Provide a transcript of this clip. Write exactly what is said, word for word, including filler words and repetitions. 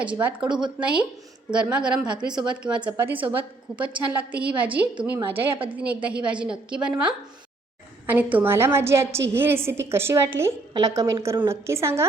अजिबात कडू होत नाही. गरमागरम भाकरीसोबत किंवा चपातीसोबत खूपच छान लागते ही भाजी. तुम्ही माझ्या या पद्धतीने एकदा ही भाजी नक्की बनवा आणि तुम्हाला माझी आजची ही रेसिपी कशी वाटली मला कमेंट करून नक्की सांगा.